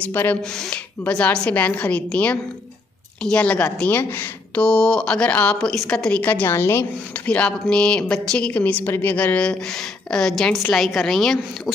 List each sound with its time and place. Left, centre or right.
0.0 s a woman's voice: left
4.6 s a woman's voice: centre; by 6.9 s left
7.2 s a woman's voice: centre